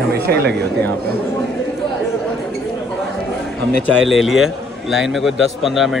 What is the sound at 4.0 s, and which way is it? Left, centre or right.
A man's voice, centre.